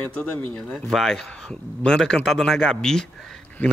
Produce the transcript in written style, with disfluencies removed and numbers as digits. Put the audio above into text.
É toda minha, né? Vai. Manda cantada na Gabi.